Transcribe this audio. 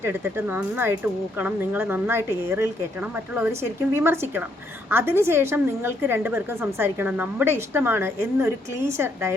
എടുത്തിട്ട് നന്നായിട്ട് ഊക്കണം, നിങ്ങളെ നന്നായിട്ട് ഏറിൽ കയറ്റണം, മറ്റുള്ളവർ ശരിക്കും വിമർശിക്കണം. അതിനുശേഷം നിങ്ങൾക്ക് രണ്ടുപേർക്കും സംസാരിക്കണം. നമ്മുടെ ഇഷ്ടമാണ് എന്നൊരു ക്ലീശ.